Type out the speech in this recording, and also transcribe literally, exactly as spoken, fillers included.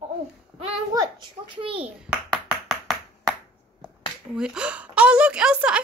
Oh, uh, watch, watch me. Wait. Oh, look, Elsa, I